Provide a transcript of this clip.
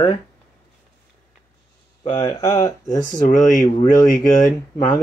But this is a really, really good manga.